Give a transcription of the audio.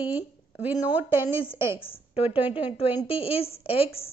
We know 10 is x, 20 is x.